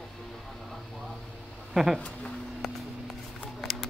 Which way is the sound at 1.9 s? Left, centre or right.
Left.